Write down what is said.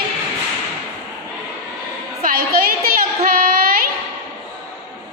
5 કઈ રીતે લખાય?